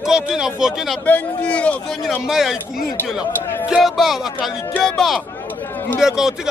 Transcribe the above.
Koti na voke na bengi yo, ozongi na mai ya ikumunkela. Keba bakali, keba ndeko otika.